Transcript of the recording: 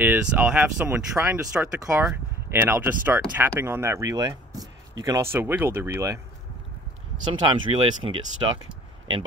Is I'll have someone trying to start the car and I'll just start tapping on that relay. You can also wiggle the relay. Sometimes relays can get stuck, and